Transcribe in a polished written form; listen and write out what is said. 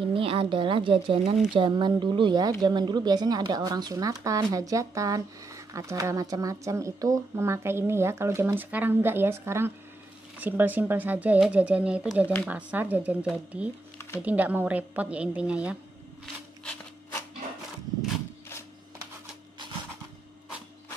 Ini adalah jajanan zaman dulu ya. Zaman dulu biasanya ada orang sunatan, hajatan, acara macam-macam itu memakai ini ya. Kalau zaman sekarang enggak ya, sekarang simpel-simpel saja ya jajannya itu jajan pasar, jajan jadi. Jadi enggak mau repot ya intinya ya.